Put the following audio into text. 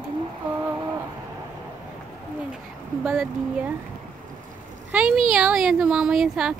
Din po. Ayan, Baladia. Hi, Mia! Ayan, sumama yan sa akin.